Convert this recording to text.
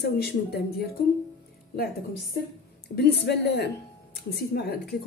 تنساونيش من الدعم ديالكم، الله يعطيكم الستر. بالنسبة نسيت ما قلت لكم.